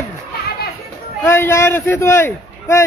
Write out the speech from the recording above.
Hei, jangan ada situ, hei. Hei.